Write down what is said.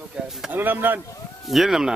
Alo namnani? Yeli namnani.